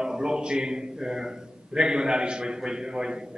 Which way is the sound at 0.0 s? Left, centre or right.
Centre.